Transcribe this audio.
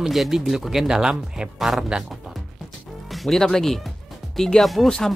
Menjadi glikogen dalam hepar dan otot. Kemudian apa lagi? 30 sampai